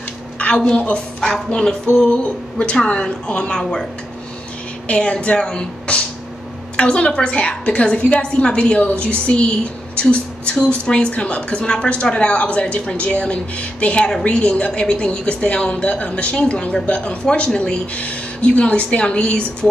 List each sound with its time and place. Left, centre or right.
0.4 s a woman's voice: centre
1.5 s a sound: centre
2.6 s a woman's voice: left
4.8 s a woman's voice: left